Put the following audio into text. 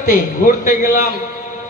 ঘুরতে গেলাম।